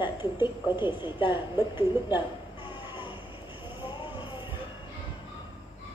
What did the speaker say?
Nạn thương tích có thể xảy ra bất cứ lúc nào.